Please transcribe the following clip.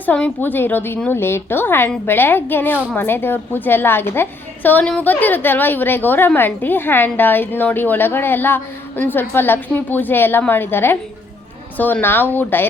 ಸ್ವಾಮಿ ಪೂಜೆ ಇರೋದು ಇನ್ನೂ ಲೇಟು. ಆ್ಯಂಡ್ ಬೆಳಗ್ಗೆನೆ ಅವ್ರ ಮನೆ ದೇವ್ರ ಪೂಜೆ ಎಲ್ಲ ಆಗಿದೆ. ಸೊ ನಿಮ್ಗೆ ಗೊತ್ತಿರುತ್ತೆ ಅಲ್ವಾ, ಇವರೇ ಗೌರಮ್ಮ ಆಂಟಿ. ಆ್ಯಂಡ್ ಇದು ನೋಡಿ, ಒಳಗಡೆ ಎಲ್ಲ ಒಂದು ಸ್ವಲ್ಪ ಲಕ್ಷ್ಮೀ ಪೂಜೆ ಎಲ್ಲ ಮಾಡಿದ್ದಾರೆ. ಸೊ ನಾವು.